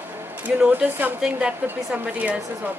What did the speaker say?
You notice something that could be somebody else's.